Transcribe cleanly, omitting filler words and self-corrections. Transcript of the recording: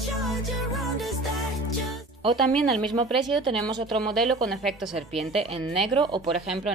O también al mismo precio tenemos otro modelo con efecto serpiente en negro o por ejemplo.